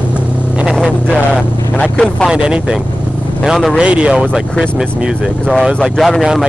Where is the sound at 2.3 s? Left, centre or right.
Centre.